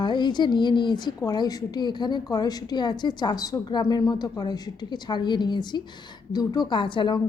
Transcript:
এই যে নিয়ে নিয়েছি কড়াইশুঁটি, এখানে কড়াইশুঁটি আছে 400 গ্রামের মতো। কড়াইশুঁটিকে ছাড়িয়ে নিয়েছি। দুটো কাঁচা লঙ্কা।